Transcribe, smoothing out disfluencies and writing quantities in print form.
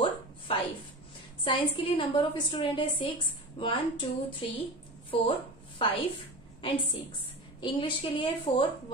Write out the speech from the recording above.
5। Science के लिए number of student है 6, 1, 2, 3, 4, 5 and 6। English के लिए 4,